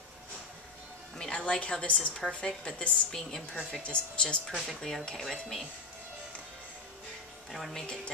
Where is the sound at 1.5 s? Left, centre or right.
Left.